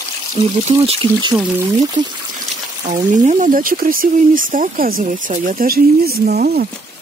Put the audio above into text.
Ни бутылочки, ничего у меня нету. А у меня на даче красивые места, оказывается. Я даже и не знала.